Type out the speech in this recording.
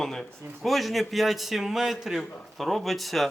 Кожні 5-7 метрів робиться.